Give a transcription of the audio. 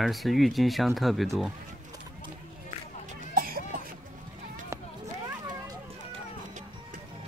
而是郁金香特别多。